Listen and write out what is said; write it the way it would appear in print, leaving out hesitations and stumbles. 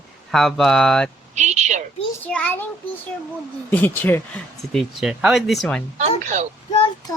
How about Teacher. Fisher, anong Fisher Budi? Teacher? Si teacher. How about this one? Uncle. Tonto.